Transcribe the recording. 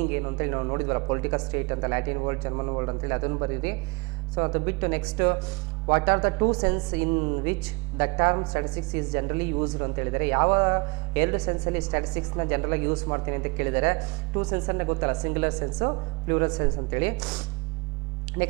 ಏನು ಅಂತೇಳಿ ನಾವು ನೋಡಿದ್ವಲ್ಲ, ಪೊಲಿಟಿಕಲ್ ಸ್ಟೇಟ್ ಅಂತ, Latin word, German word ಅಂತೇಳಿ ಅದನ್ನು ಬರೀರಿ. ಸೊ ಅದು ಬಿಟ್ಟು next, what are the two sense in which the term statistics is generally used ಅಂತ ಹೇಳಿದರೆ, ಯಾವ ಎರಡು ಸೆನ್ಸಲ್ಲಿ ಸ್ಟ್ಯಾಟಿಸ್ಟಿಕ್ಸ್ನ ಜನರಲಾಗಿ ಯೂಸ್ ಮಾಡ್ತೀನಿ ಅಂತ ಕೇಳಿದರೆ, ಟೂ ಸೆನ್ಸನ್ನೇ ಗೊತ್ತಲ್ಲ, singular sense, plural sense ಅಂತೇಳಿ.